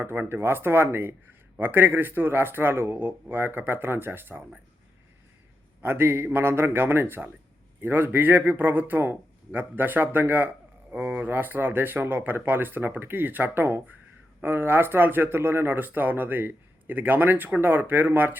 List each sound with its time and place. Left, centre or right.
0.0 s speech: right
5.8 s speech: right